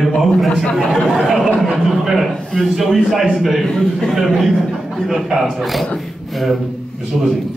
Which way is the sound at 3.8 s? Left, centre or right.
Centre.